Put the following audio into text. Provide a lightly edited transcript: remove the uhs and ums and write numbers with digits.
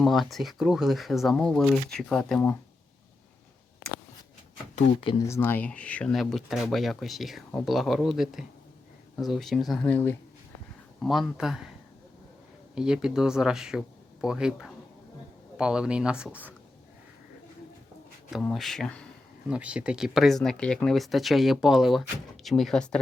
Нема цих круглих, замовили, чекатиму. Втулки не знаю, що-небудь треба якось їх облагородити. Зовсім загнили. Манта. Є підозра, що погиб паливний насос. Тому що, ну, всі такі признаки, як не вистачає палива, чмиха.